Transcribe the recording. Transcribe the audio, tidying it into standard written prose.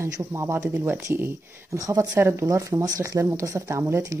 هنشوف مع بعض دلوقتي إيه. انخفض سعر الدولار في مصر خلال منتصف تعاملات.